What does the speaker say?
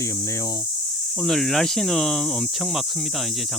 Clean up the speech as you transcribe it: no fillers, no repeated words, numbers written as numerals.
없네요. 오늘 날씨는 엄청 맑습니다. 이제.